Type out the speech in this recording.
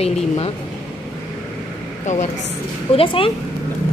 5 Towers. Udah sayang?